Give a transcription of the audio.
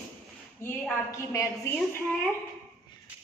ये आपकी मैगजीन्स हैं।